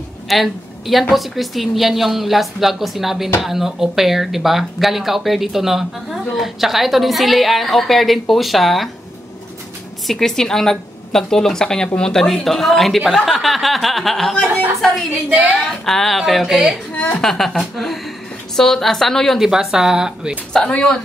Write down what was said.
And yan po si Christine, yan yung last vlog ko sinabi na ano, au pair, di ba? Galing ka au pair dito, no? Tsaka ito din si Leanne, au pair din po siya. Si Christine ang nagtulong sa kanya pumunta dito. Ay, hindi pala. Tinulungan niya yung sarili niya. Ah, okay. So, sa ano yun, di ba? Wait. Sa ano yun?